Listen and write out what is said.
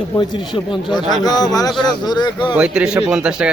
3550। 3550 টাকা।